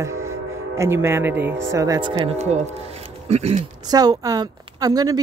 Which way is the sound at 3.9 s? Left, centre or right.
Centre.